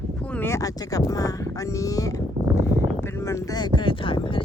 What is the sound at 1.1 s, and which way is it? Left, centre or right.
Speech, centre.